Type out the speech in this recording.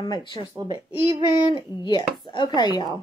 Make sure it's a little bit even. Yes. Okay, y'all.